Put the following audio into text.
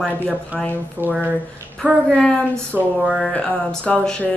Might be applying for programs or scholarships.